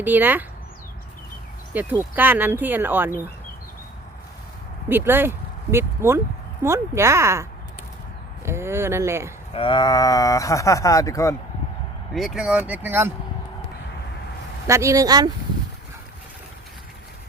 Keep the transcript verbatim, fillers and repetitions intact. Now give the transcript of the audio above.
ดีนะ อย่าถูกก้านอันที่อ่อนๆอยู่ บิดเลย บิดหมุนหมุนอย่าเออ นั่นแหละ อ่า ทุกคน มีอีกหนึ่งอันอีกหนึ่งอัน ตัดอีกหนึ่งอัน